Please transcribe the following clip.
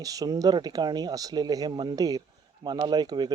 सुंदर ठिकाणी असलेले हे मंदिर मनाला एक वेगळे.